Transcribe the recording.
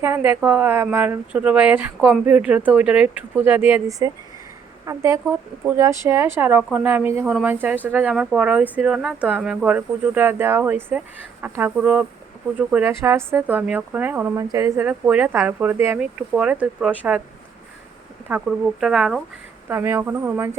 এখানে দেখো আমার ছোটো ভাইয়ের কম্পিউটার, তো ওইটার একটু পূজা দিয়ে দিছে। আর দেখো পূজা শেষ। আর ওখানে আমি যে হনুমান চালিসাটা আমার পড়া হয়েছিল না, তো আমি ঘরে পুজোটা দেওয়া হয়েছে আর ঠাকুরও পুজো করে সারছে। তো আমি ওখানে হনুমান চালিসাটা পড়ে তারপরে দিয়ে আমি একটু পরে তো প্রসাদ ঠাকুর ভোগটা আরও, তো আমি ওখানে হনুমান।